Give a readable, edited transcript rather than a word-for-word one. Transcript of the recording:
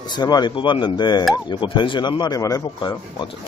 세 마리 뽑았는데 이거 변신 한 마리만 해볼까요?